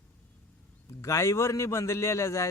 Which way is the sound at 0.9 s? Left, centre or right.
Left.